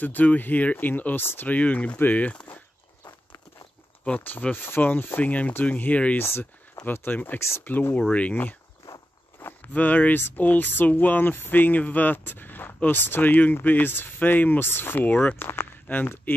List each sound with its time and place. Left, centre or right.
0.0 s speech: left
1.5 s speech: left
4.2 s speech: left
4.6 s speech: left
4.9 s speech: left
6.1 s speech: left
7.3 s speech: left
7.6 s speech: left